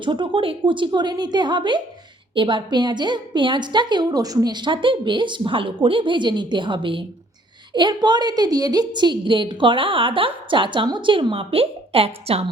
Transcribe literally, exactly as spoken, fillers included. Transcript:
ছোট করে কুচি করে নিতে হবে। এবার পেঁয়াজের পেঁয়াজটাকেও রসুনের সাথে বেশ ভালো করে ভেজে নিতে হবে। এরপর এতে দিয়ে দিচ্ছি গ্রেট করা আদা চা চামচের মাপে এক চামচ।